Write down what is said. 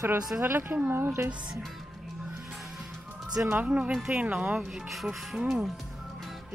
Pra vocês, olha que amor esse. R$19,99, que fofinho.